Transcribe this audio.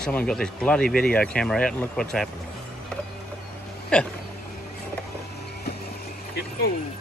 Someone got this bloody video camera out and look what's happened. Yeah.